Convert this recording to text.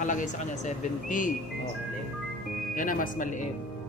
Nakalagay sa kanya 70. Oh, yan na mas maliit.